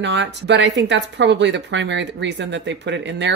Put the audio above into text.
not, but I think that's probably the primary reason that they put it in there.